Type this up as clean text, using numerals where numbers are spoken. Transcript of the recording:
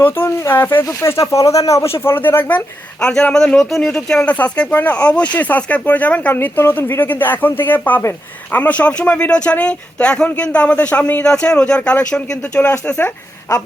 নতুন ফেসবুক পেজটা ফলো দেন না, অবশ্যই ফলো দিয়ে রাখবেন। আর যারা আমাদের নতুন ইউটিউব চ্যানেলটা সাবস্ক্রাইব করেন না, অবশ্যই সাবস্ক্রাইব করে যাবেন, কারণ নিত্য নতুন ভিডিও কিন্তু এখন থেকে পাবেন। আমরা সবসময় ভিডিও ছাড়ি, তো এখন কিন্তু আমাদের সামনে ঈদ আছে, রোজার কালেকশন কিন্তু চলে আসতেছে।